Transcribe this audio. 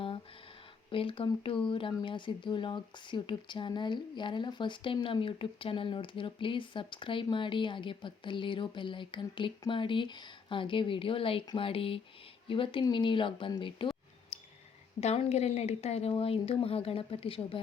Welcome to Ramya Siddu vlogs YouTube channel. ಯಾರೆಲ್ಲ first time ನಮ್ಮ YouTube channel ನೋಡ್ತಿದ್ದೀರೋ, please subscribe ಮಾಡಿ, ಹಾಗೆ ಪಕ್ಕದಲ್ಲಿರೋ bell icon click ಮಾಡಿ, ಹಾಗೆ ವಿಡಿಯೋ ಲೈಕ್ ಮಾಡಿ. ಇವತ್ತಿನ ಮಿನಿ ವ್ಲಾಗ್ ಬಂದುಬಿಟ್ಟು ದಾವಣಗೆರೆಯಲ್ಲಿ ನಡೀತಾ ಇರುವ ಹಿಂದೂ ಮಹಾಗಣಪತಿ ಶೋಭಾ.